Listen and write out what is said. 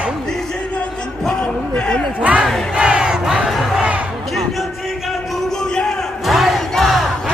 이재명은 반대! 김현지가 누구야?